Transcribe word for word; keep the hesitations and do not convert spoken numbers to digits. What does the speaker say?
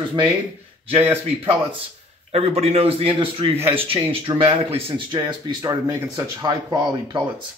Made, J S B Pellets. Everybody knows the industry has changed dramatically since J S B started making such high quality pellets.